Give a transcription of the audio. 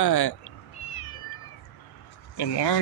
Alright. Good morning.